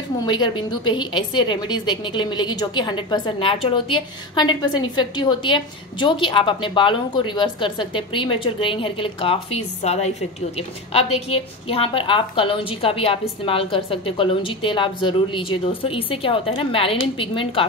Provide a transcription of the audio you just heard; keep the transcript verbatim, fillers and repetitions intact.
मुंबईकर बिंदु पे ही ऐसे रेमेडीज देखने के लिए मिलेगी जो कि hundred percent natural होती है, hundred percent effective होती है, जो कि आप अपने बालों को रिवर्स कर सकते हैं। Pre mature greying hair के लिए काफ़ी ज़्यादा इफेक्टिव होती है। अब देखिए यहाँ पर आप कलौंजी का भी आप इस्तेमाल कर सकते हो। कलौंजी तेल आप ज़रूर लीजिए दोस्तों। इससे क्या होता है ना, मेलानिन पिगमेंट।